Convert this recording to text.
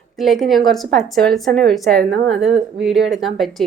ഇതിലേക്ക് ഞാൻ കുറച്ച് പച്ചവെളിച്ചെണ്ണ ഒഴിച്ചായിരുന്നു. അത് വീഡിയോ എടുക്കാൻ പറ്റി.